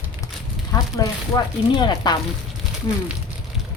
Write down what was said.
ชัดเลยว่าอีเนี่ยแหละต่ำ